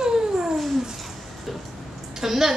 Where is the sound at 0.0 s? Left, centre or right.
Right.